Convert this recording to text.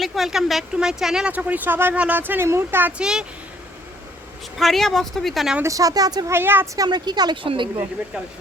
Welcome back to my channel. আশা করি সবাই ভালো আছেন। এই মুহূর্তে আছে ফারিয়া বস্ত্রবিতানে, আমাদের সাথে আছে ভাইয়া। আজকে আমরা কি কালেকশন দেখব? Readymade collection.